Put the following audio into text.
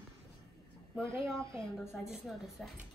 Well, they all pandas. I just noticed that.